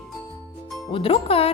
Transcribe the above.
У друкарні.